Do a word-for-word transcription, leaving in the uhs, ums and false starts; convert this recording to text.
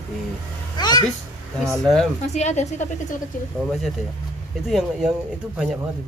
Nih. Habis dalam. Masih ada sih, tapi kecil-kecil. Oh, masih ada ya. Itu yang yang itu banyak banget, Ibu.